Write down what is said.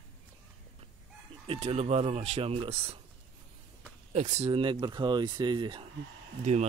এটা হলো 12 মাসি আম গাছ, এক সিজনে একবার খাওয়া হয়েছে, এই যে 2 মাস।